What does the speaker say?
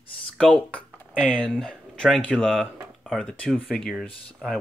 Skulk and Trancula are the two figures I